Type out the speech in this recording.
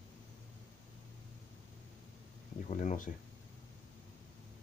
Híjole, no sé.